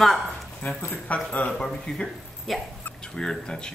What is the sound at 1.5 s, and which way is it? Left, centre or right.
A woman's voice, centre.